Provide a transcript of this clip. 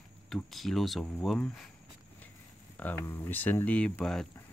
2 kilos of worm recently, but